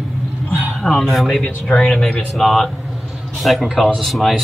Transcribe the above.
I don't know, maybe it's draining, maybe it's not. That can cause us some ice.